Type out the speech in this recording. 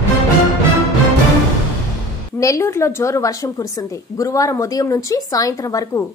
నెల్లూరులో జోరు వర్షం కురిసింది. గురువారం ఉదయం నుంచి సాయంత్రం వరకు